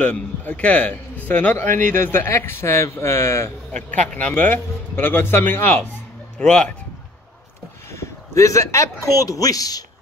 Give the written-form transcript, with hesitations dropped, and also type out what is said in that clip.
Okay, so not only does the axe have a cuck number, but I got something else. Right. There's an app called Wish.